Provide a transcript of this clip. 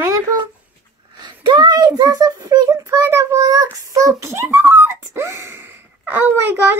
Pineapple. Guys, that's a freaking pineapple. It looks so cute. Oh my gosh.